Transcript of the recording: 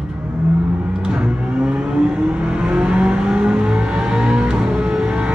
(no speech)